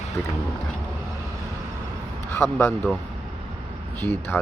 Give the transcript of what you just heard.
드립니다. 한반도.